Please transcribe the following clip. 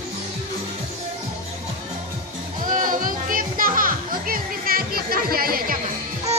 មកគៀបដោះមកគៀបពីតាគៀបដោះយាយចឹង។